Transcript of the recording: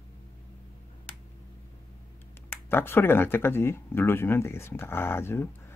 딱 소리가 날 때까지 눌러주면 되겠습니다. 아주